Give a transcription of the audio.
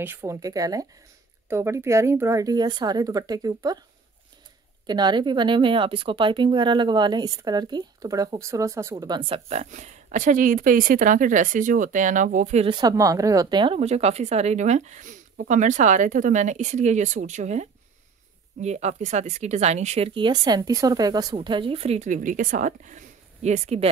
Chiffon के कह लें। तो बड़ी प्यारी एम्ब्रॉयडरी है सारे दुपट्टे के ऊपर, किनारे भी बने हुए हैं। आप इसको पाइपिंग वगैरह लगवा लें इस कलर की तो बड़ा खूबसूरत सा सूट बन सकता है। अच्छा जी, ईद पे इसी तरह के ड्रेसेस जो होते हैं ना वो फिर सब मांग रहे होते हैं और मुझे काफ़ी सारे जो हैं वो कमेंट्स आ रहे थे, तो मैंने इसलिए ये सूट जो है ये आपके साथ इसकी डिज़ाइनिंग शेयर की है। 3700 रुपये का सूट है जी, फ्री डिलीवरी के साथ। ये इसकी।